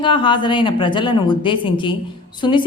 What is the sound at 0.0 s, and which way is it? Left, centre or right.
A woman's voice, centre.